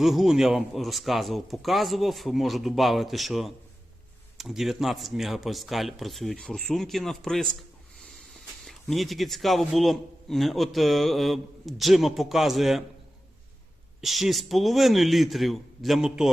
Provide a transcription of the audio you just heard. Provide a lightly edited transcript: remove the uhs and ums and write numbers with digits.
Двигун я вам розказував, показував. Можу додати, що 19 мегапаскаль працюють форсунки на вприск. Мені тільки цікаво було, от Джима показує 6,5 літрів для мотора.